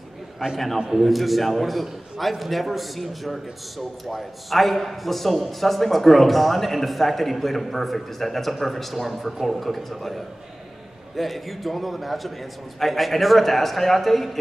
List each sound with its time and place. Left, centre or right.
0.4 s a man's voice: centre